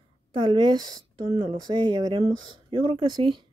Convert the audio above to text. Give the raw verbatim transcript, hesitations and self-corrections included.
Tal vez, no lo sé, ya veremos. Yo creo que sí.